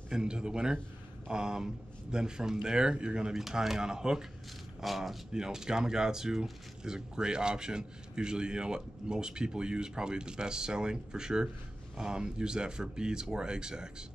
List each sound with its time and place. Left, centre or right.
0.1 s speech: centre
3.3 s speech: centre
4.8 s speech: centre
5.3 s speech: centre